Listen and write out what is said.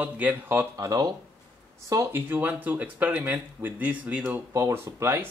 Get hot at all. So if you want to experiment with these little power supplies,